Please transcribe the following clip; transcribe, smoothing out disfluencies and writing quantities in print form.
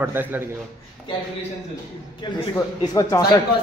पड़ता है इस लड़के को। कैलकुलेशन इसको 64।